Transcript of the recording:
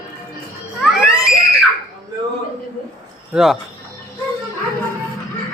જો.